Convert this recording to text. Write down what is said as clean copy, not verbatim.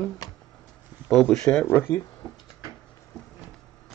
Bo Bichette, rookie.